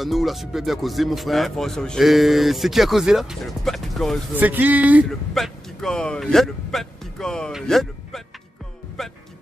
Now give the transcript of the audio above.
Nou la super bien kozé, mon frèr. Ouais, fo sa osi, mon frèr. É sé ki la kozé la ? Sé le pèp ki koz, frérot. Sé ki ? Sé le pèp ki koz. Yeah. Le pèp ki koz. Yeah. Le pèp ki koz. Pèp ki